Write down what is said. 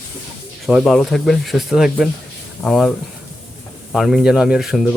সবাই ভালো থাকবেন, সুস্থ থাকবেন। আমার ফার্মিং যেন আমি আরও সুন্দর।